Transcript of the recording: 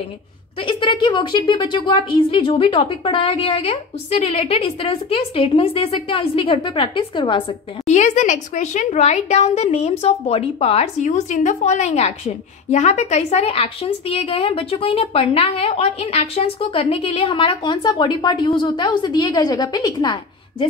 तो इस तरह की वर्कशीट भी बच्चों को आप इजीली जो भी टॉपिक पढ़ाया गया है उससे रिलेटेड इस तरह के स्टेटमेंट्स दे सकते हैं और इजीली घर पे प्रैक्टिस करवा सकते हैं। Here is the next question, write down the names of body parts used in the following action. यहाँ पे कई सारे एक्शंस दिए गए हैं, बच्चों को इन्हें पढ़ना है और इन एक्शंस को करने के लिए हमारा कौन सा body part use होता है उसे दिए गए जगह पे लिखना है।